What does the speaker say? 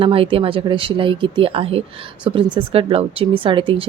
माहिती आहे माझ्याकडे शिलाई किती आहे. So princess cut ब्लाऊजची मी 350.